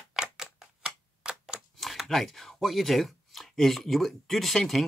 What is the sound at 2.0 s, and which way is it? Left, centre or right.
Speech, centre.